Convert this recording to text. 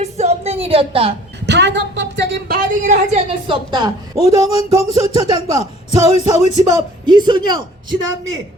수 없는 일이었다. 반헌법적인 만행이라 하지 않을 수 없다. 오동훈 공수처장과 서울서부지법 이순영, 신한미,